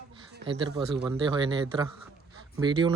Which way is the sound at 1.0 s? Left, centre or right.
Centre.